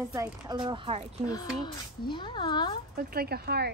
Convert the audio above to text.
It's like a little heart. Can you see? Yeah. Looks like a heart.